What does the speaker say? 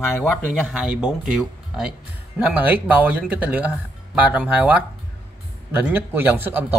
2W nữa nhá, 24 triệu. Đấy. 5X bao dính cái tên lửa 320W, đỉnh nhất của dòng sức âm tủ.